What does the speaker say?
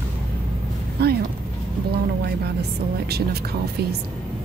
I am blown away by the selection of coffees.